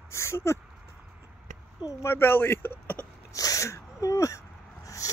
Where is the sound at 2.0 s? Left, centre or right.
Left.